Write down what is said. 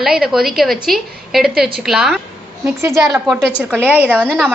நல்லா இதை கொதிக்க வச்சு எடுத்து வச்சுக்கலாம். மிக்ஸி ஜாரில் போட்டு வச்சுருக்கோம் இல்லையா, இதை வந்து நம்ம